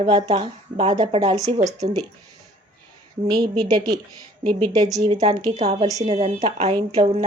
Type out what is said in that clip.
తర్వాత బాధపడాల్సి వస్తుంది. నీ బిడ్డకి, నీ బిడ్డ జీవితానికి కావలసినదంతా ఆ ఇంట్లో ఉన్న.